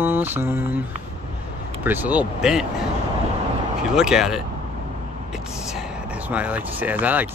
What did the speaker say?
Awesome. But it's a little bent. If you look at it, it's, as I like to